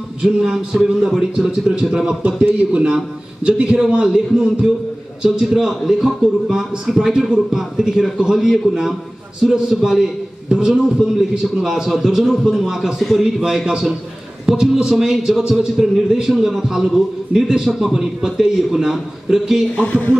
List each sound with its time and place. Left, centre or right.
0.2 s a man's voice: centre
19.8 s speech: left